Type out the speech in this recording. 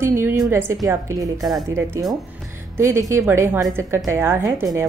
New new recipe आपके लिए लेकर आती रहती हूँ। तो ये देखिए बड़े हमारे सिककर तैयार हैं। तो इन्हें।